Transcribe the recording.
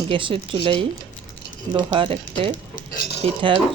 গ্যাসের চুলাই লোহার একটা পিঠার।